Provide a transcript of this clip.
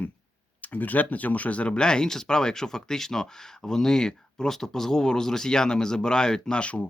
Бюджет на цьому щось заробляє. Інша справа, якщо фактично вони просто по зговору з росіянами забирають нашу.